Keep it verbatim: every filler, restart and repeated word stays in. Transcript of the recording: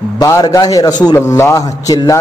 बारगाह रसूल अल्लाह चिल्ला।